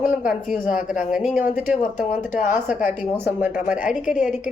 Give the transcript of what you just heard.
அவங்களும் கன்ஃபியூஸ் ஆகுறாங்க. நீங்கள் வந்துட்டு ஒருத்தவங்க வந்துட்டு ஆசை காட்டி மோசம் பண்ணுற மாதிரி அடிக்கடி அடிக்கடி.